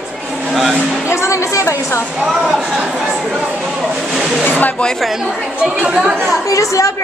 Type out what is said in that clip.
You have something to say about yourself? He's my boyfriend. You just up.